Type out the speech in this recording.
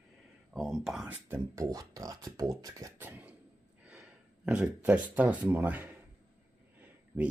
Onpahan sitten puhtaat putket. Ja sitten testailla semmonen.